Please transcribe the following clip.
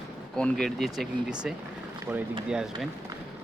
কোন গেট দিয়ে চেকিং দিছে, পরে এদিক দিয়ে আসবেন।